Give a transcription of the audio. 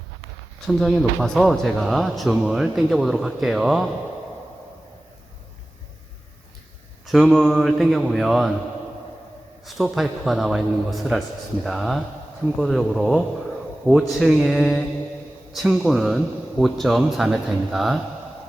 천정이 높아서 제가 줌을 당겨 보도록 할게요. 줌을 당겨 보면 수도 파이프가 나와 있는 것을 알 수 있습니다. 참고적으로 5층의 층고는 5.4m입니다.